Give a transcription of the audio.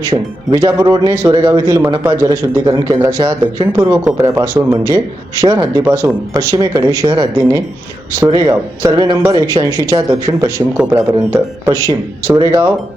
दक्षिण विजापूर रोडने सोरेगाव येथील मनपा जलशुद्धीकरण केंद्राच्या दक्षिण पूर्व कोपऱ्यापासून म्हणजे शहर हद्दीपासून पश्चिमेकडे शहर हद्दीने सोरेगाव सर्वे नंबर 180च्या दक्षिण पश्चिम कोपऱ्यापर्यंत. पश्चिम सोरेगाव.